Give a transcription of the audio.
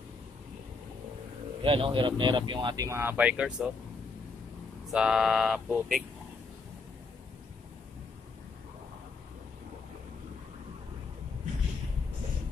Yan, oh, hirap na hirap yung ating mga bikers, oh, sa putik.